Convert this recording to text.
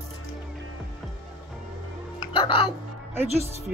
No, no. I just feel